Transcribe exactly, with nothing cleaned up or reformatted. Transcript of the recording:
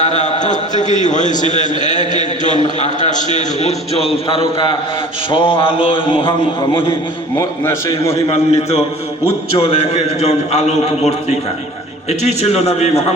তারা প্রত্যেকেই হয়েছিলেন এক একজন আকাশের উজ্জ্বল তারকা, স্ব আলোয় মহান মহি সেই মহিমান্বিত উজ্জ্বল এক একজন আলোকবর্তিকা। এটি ছিল নবী।